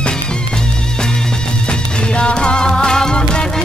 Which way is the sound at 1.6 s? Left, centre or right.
Left.